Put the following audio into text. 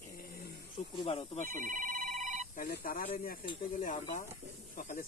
শুক্রবার অথবা শনিবার। তাহলে তারারে নিয়ে খেলতে গেলে আমরা সকালে।